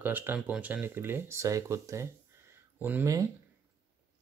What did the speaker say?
पराकाष्ठा में पहुंचाने के लिए सहायक होते हैं। उनमें।